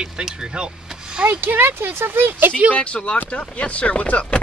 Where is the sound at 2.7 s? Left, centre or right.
Left.